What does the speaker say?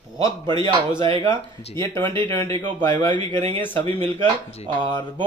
बहुत बढ़िया हो जाएगा। ये 2020 को बाय बाय भी करेंगे सभी मिलकर और।